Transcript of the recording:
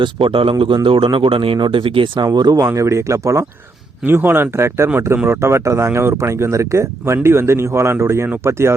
போட்டாலும் உங்களுக்கு வந்து உடனுக்குடனே நோட்டிஃபிகேஷனாக வரும். வாங்க வீடியோக்குள்ள போகலாம். New Haaland tractor மற்றும் ரொட்டவேட்டர் தாங்க விற்பனைக்கு வந்திருக்கு. வண்டி வந்து நியூ ஹாலாண்டுடைய 36.